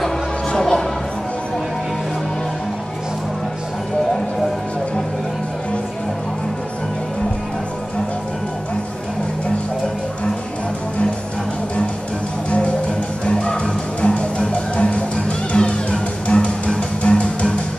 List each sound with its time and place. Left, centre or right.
0.5 s music: centre
12.4 s music: left